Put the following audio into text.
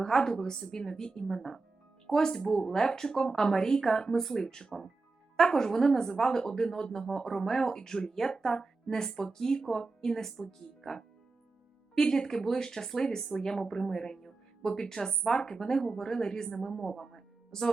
Вигадували собі нові імена. Кость був Левчиком, а Марійка – Мисливчиком. Також вони називали один одного Ромео і Джульєтта, Неспокійко і Неспокійка. Підлітки були щасливі своєму примиренню, бо під час сварки вони говорили різними мовами.